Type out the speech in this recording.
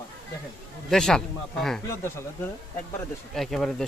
দেখেন। দেশাল, হ্যাঁ। পিওর দেশাল, একবারে দেশাল। একেবারে।